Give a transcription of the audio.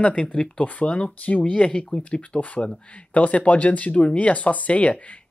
Tem triptofano, kiwi é rico em triptofano. Então você pode, antes de dormir, a sua ceia,